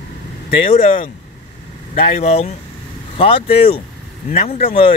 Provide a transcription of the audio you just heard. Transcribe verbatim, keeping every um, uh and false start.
Tiểu đường, đầy bụng, khó tiêu, nóng trong người.